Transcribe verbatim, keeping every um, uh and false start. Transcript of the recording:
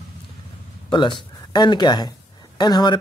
Plus N क्या है, N हमारे।